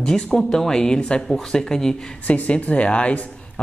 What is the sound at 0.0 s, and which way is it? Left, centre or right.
Speech, centre.